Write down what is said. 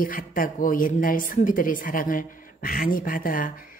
같다고 옛날 선비들의 사랑을 많이 받아.